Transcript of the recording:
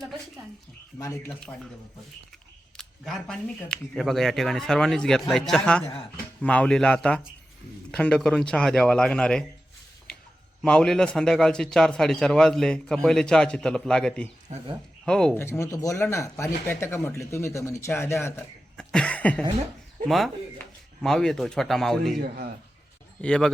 मला एक ग्लास पाणी द्या बाबा. गार पाणी नाही का? हे बघा, या ठिकाणी सर्वांनीच घेतलाय चहा. माऊलीला आता थंड करून चहा द्यावा लागणार आहे. माऊलीला संध्याकाळचे 4-4:30 वाजले का पहिले चहाची तलप लागती. हा का? हो. त्याच्यामुळे तो बोलला ना, पाणी प्याता का म्हटले तुम्ही, तर म्हणे चहा द्या आता, है ना? मग माऊ येतो छोटा माऊली. हा. हे बघा.